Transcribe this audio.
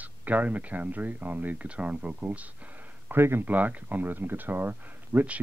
Gary McKendry on lead guitar and vocals, Cragen Black on rhythm guitar, Richie